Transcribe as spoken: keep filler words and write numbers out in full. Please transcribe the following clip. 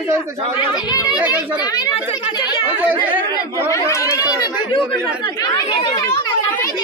Video.